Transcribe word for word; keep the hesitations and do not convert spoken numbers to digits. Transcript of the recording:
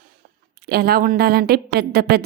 ఎలా ఉండాలంటే పెద్ద పెద్ద.